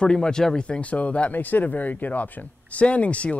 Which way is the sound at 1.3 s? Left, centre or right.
Left.